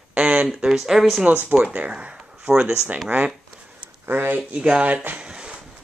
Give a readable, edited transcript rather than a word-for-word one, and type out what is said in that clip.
And there's every single sport there for this thing, right? Alright, you got.